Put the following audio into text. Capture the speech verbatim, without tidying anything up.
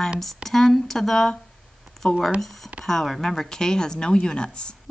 Times ten to the fourth power. Remember, K has no units.